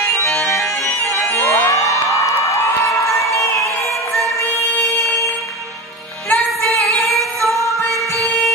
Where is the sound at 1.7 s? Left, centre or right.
Left.